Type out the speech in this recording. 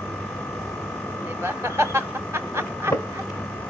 Diba?